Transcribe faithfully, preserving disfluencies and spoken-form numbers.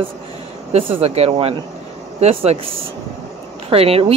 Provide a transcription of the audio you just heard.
This is a good one. This looks pretty. We